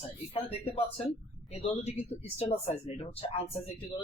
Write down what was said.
এখানে দেখতে পাচ্ছেন এই দরজাটি কিন্তু স্ট্যান্ডার্ড সাইজ না, এটা হচ্ছে আনসাইজ একটি দরজা।